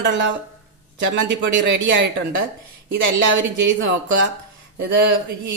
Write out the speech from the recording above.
കൊണ്ടുള്ള ചമ്മന്തിപ്പൊടി റെഡി ആയിട്ടുണ്ട്. ഇതെല്ലാവരും ചെയ്ത് നോക്കുക. ഇത് ഈ